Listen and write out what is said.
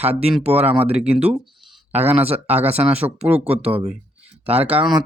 7 দিন পর আমাদের কিন্তু আগাছানাশক প্রয়োগ করতে হবে। তার কারণ।